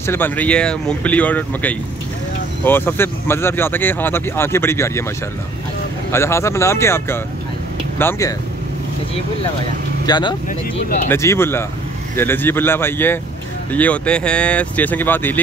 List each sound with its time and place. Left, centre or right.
0.0 s speech: centre
6.1 s speech: centre
10.0 s speech: centre